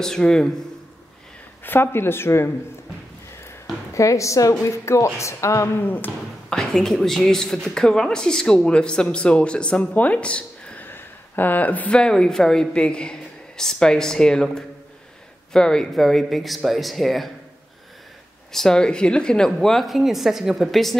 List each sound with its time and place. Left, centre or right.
0.0 s a woman's voice: centre
1.6 s speech: left
3.9 s a woman's voice: left
5.8 s speech: left
6.5 s a woman's voice: centre
10.9 s a sound: left
12.0 s a woman's voice: centre
18.5 s speech: centre